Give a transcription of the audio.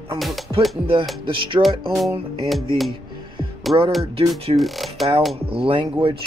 I'm putting the strut on and the rudder due to foul language.